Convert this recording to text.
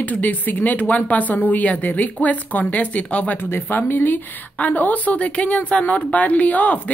To designate one person who hear the request, contest it over to the family. And also the Kenyans are not badly off.